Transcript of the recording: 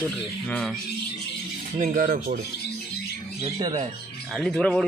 இன்னும் இங்கார போடு. வெட்டுற. அள்ளி தூர போடு.